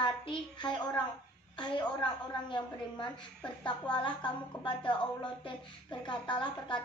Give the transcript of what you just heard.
Berarti, hai orang-orang yang beriman, bertakwalah kamu kepada Allah dan berkatalah.